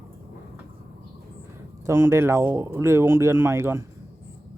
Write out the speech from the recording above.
ต้องได้เหลาเลื่อยวงเดือนใหม่ก่อน